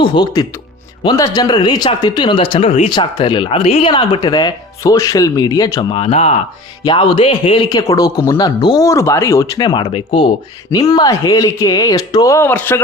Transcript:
ಹೋಗ್ತಿತ್ತು, ಒಂದಷ್ಟು ಜನರಿಗೆ ರೀಚ್ ಆಗ್ತಿತ್ತು, ಇನ್ನೊಂದಷ್ಟು ಜನರಿಗೆ ರೀಚ್ ಆಗ್ತಾ ಇರಲಿಲ್ಲ. ಆದ್ರೆ ಈಗೇನಾಗ್ಬಿಟ್ಟಿದೆ, ಸೋಷಿಯಲ್ ಮೀಡಿಯಾ ಜಮಾನ. ಯಾವುದೇ ಹೇಳಿಕೆ ಕೊಡೋಕು ಮುನ್ನ 100 ಬಾರಿ ಯೋಚನೆ ಮಾಡಬೇಕು. ನಿಮ್ಮ ಹೇಳಿಕೆ ಎಷ್ಟೋ ವರ್ಷಗಳ.